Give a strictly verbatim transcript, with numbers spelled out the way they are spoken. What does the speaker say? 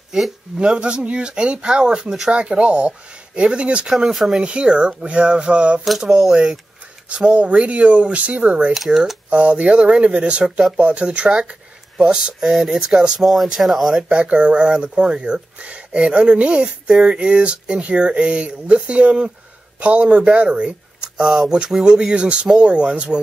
It no, doesn't use any power from the track at all. Everything is coming from in here. We have, uh, first of all, a small radio receiver right here. Uh, the other end of it is hooked up uh, to the track bus, and it's got a small antenna on it back around the corner here. And underneath there is in here a lithium polymer battery, uh, which we will be using smaller ones when